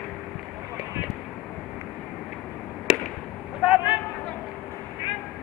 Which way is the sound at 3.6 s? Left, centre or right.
Centre.